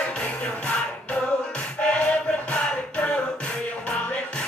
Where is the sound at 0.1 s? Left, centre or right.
Centre.